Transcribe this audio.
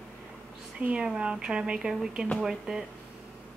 Just hanging around, trying to make our weekend worth it.